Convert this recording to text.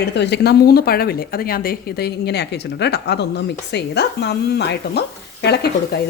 എടുത്ത് വെച്ചിരിക്കുന്ന 3 പഴമില്ലേ, അത് ഞാൻ ഇത് ഇങ്ങനെയാക്കി വെച്ചിട്ടുണ്ട് കേട്ടോ. അതൊന്ന് മിക്സ് ചെയ്ത് നന്നായിട്ടൊന്ന് ഇളക്കി കൊടുക്കുക.